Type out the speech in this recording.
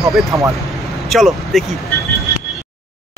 হবে ধামাল। চলো দেখি।